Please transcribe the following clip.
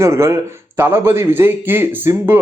அவர்கள் தளபதி விஜய்க்கு சிம்பு.